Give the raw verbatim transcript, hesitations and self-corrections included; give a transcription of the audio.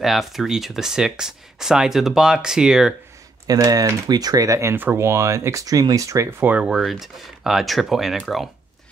F through each of the six sides of the box here. And then we trade that in for one extremely straightforward uh, triple integral.